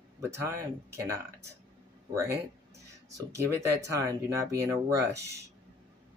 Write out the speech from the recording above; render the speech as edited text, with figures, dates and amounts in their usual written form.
But time cannot, right? So give it that time. Do not be in a rush.